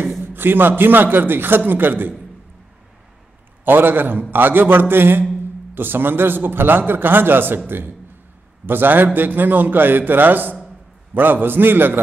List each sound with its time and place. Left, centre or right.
0.2 s a man's voice: right
3.6 s a man's voice: right